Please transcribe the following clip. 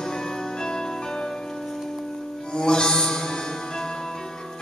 忘れ。